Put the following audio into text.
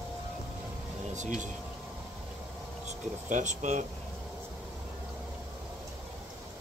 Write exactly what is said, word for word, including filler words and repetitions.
And it's easy. Just get a fat spot.